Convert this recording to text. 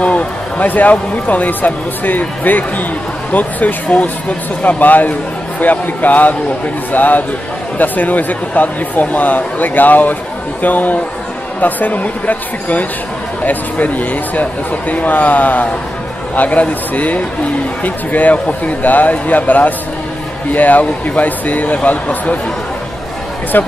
Mas é algo muito além, sabe? Você vê que todo o seu esforço, todo o seu trabalho foi aplicado, organizado, está sendo executado de forma legal. Então, está sendo muito gratificante essa experiência. Eu só tenho a agradecer e quem tiver a oportunidade, abraço, que é algo que vai ser levado para a sua vida. Esse é o